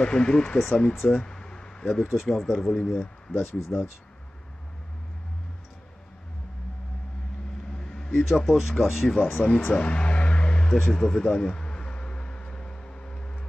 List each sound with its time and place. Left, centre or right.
0.0 s speech: centre
1.1 s a sound: centre
1.9 s speech: centre
3.3 s speech: left
7.7 s vehicle: centre
8.1 s speech: centre
9.8 s music: left
10.7 s a sound: centre